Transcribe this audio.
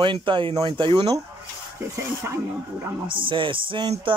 90 y 91. 60 años duramos. 60.